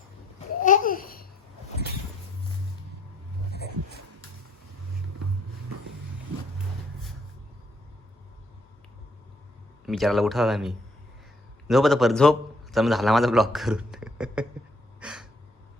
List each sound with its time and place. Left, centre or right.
0.3 s babbling: centre
9.8 s a man's voice: centre
15.0 s gasp: centre